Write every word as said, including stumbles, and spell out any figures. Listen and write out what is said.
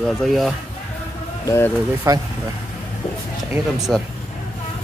Dây đề rồi dây phanh. Đây, chạy hết âm sượt.